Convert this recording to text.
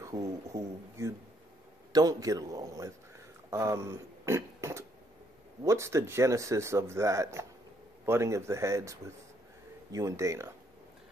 Who you don't get along with. What's the genesis of that butting of the heads with you and Dana?